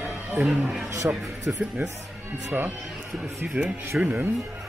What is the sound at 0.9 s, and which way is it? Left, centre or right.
Speech, right.